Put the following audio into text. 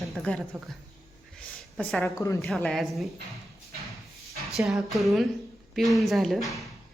आता घरात हो का पसारा करून ठेवलाय आज मी. चहा करून पिऊन झालं.